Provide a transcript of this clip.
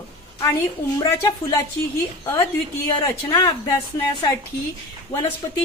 आणि उमराच्या फुलाची ही अद्वितीय रचना अभ्यासण्यासाठी वनस्पती.